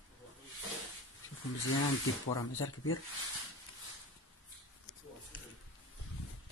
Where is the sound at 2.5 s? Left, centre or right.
Left.